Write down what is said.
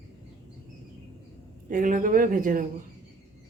এগুলোকে এবার ভেজে নেবো।